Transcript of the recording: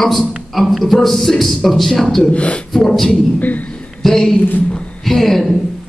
Verse 6 of chapter 14. They had